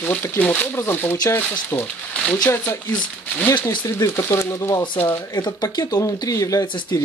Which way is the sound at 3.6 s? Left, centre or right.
Left.